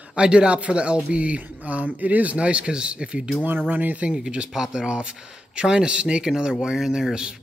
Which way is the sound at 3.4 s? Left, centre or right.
Right.